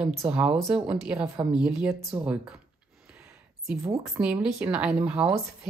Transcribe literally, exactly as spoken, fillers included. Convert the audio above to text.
Zuhause und ihrer Familie zurück. Sie wuchs nämlich in einem Haus